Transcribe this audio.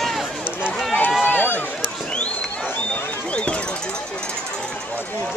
This morning it was 39.